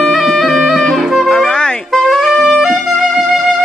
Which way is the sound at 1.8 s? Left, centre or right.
Centre.